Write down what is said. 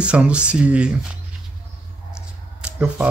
Pensando se eu faço.